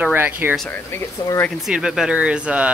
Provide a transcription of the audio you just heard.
Rack here, sorry, let me get somewhere where I can see it a bit better, is